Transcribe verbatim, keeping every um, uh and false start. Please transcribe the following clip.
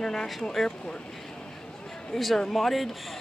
International Airport. These are modded.